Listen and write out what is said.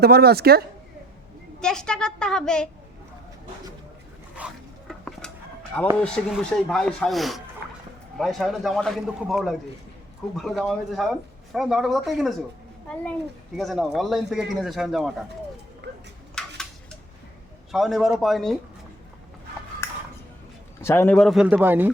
পারবে আজকে? চেষ্টা করতে হবে। আবারও এসছে কিন্তু সেই ভাই সায়ন। ভাই সায়নের জামাটা কিন্তু খুব ভালো লাগছে, খুব ভালো জামা হয়েছে সায়ন। সায়ন, জামাটা কোথা থেকে কিনেছো? অনলাইন। ঠিক আছে না, অনলাইন থেকে কিনেছে সায়ন জামাটা। সায়ন এবারও পায়নি, সায়ন এবারও ফেলতে পায়নি।